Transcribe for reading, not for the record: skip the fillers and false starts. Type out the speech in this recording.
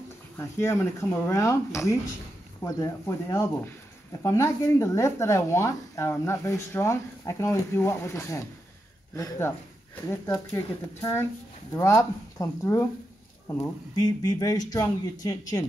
Now here I'm going to come around, reach for the elbow. If I'm not getting the lift that I want, or I'm not very strong, I can always do what with this hand? Lift up. Lift up here, get the turn, drop, come through. Be very strong with your chin.